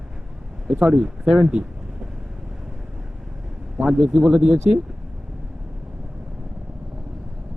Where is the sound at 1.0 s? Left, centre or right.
Centre.